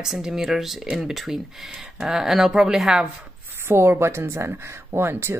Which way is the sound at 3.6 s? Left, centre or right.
Right.